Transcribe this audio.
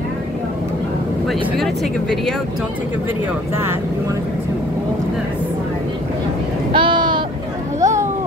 But if you're gonna take a video, don't take a video of that. You want to do all this. Hello.